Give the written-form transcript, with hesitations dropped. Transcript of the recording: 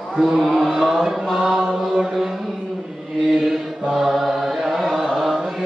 உம் ஆன்மாவோடும் இருப்பாராக.